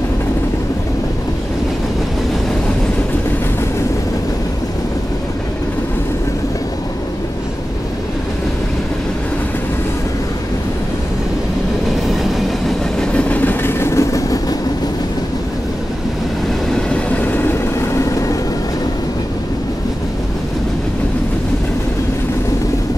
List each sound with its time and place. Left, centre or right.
12.4 s train: centre
13.1 s train: left
16.7 s train: centre
17.9 s vehicle: left